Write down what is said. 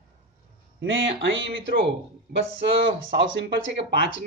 ને અહીં મિત્રો બસ સાવ સિમ્પલ છે કે 5ની.